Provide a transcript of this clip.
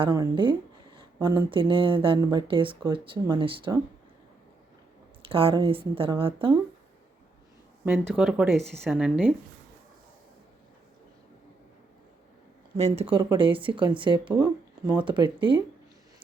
కారం అండి, మనం తినే దాన్ని బట్టి వేసుకోవచ్చు, మన ఇష్టం. కారం వేసిన తర్వాత మెంతికూర కూడా వేసేసానండి. మెంతికూర కూడా వేసి కొంతసేపు మూత పెట్టి.